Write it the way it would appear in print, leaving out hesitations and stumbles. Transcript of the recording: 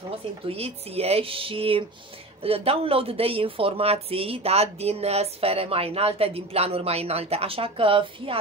Frumos intuiție și download de informații, da, din sfere mai înalte, din planuri mai înalte. Așa că fii